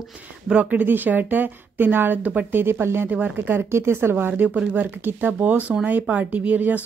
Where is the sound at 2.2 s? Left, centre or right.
Right.